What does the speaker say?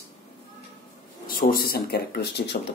Sources and characteristics of the